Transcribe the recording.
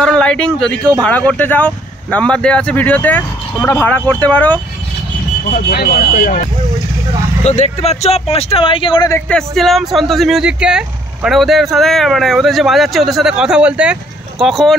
Lighting, যদি কেউ ভাড়া করতে চাও নাম্বার দেওয়া আছে ভিডিওতে, তোমরা ভাড়া করতে পারো। তো দেখতে পাচ্ছ 5টা বাইকে করে দেখতে এসেছিলাম সন্তোষী মিউজিককে, মানে ওদের সাথে, মানে ওদের যে বাজাচ্ছে ওদের সাথে কথা বলতে, কখন।